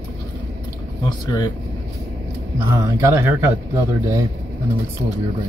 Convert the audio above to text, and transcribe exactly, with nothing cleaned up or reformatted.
Looks great. Nah, I got a haircut the other day and it looks a little weird right